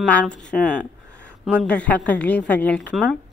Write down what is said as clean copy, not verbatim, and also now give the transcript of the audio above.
ما عرفتش. المهم درت هكا زليفه ديال التمر.